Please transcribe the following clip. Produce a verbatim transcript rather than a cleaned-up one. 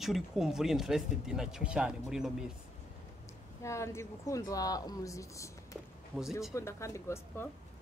Icyo uri kumva uri interested nacyo cyane muri ino minsi? Yeah, ndi gukunda umuziki. Ndi Muziki. gukunda kandi gospel.